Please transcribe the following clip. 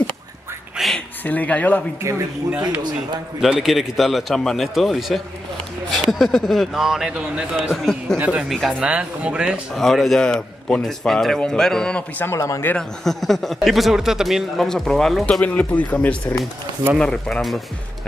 Se le cayó la pintura original, güey. Ya le quiere quitar la chamba a Neto, dice. No, Neto es mi carnal, ¿cómo crees? Ahora ya pones faros. Entre bomberos no nos pisamos la manguera. Y pues ahorita también vamos a probarlo. Todavía no le pude cambiar este rin, lo anda reparando.